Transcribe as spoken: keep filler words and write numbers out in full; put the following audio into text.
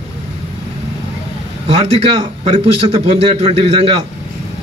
ఆర్థిక పరిపుష్టత పొందేటువంటి విధంగా.